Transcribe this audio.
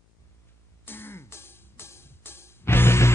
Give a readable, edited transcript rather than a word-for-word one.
(no speech)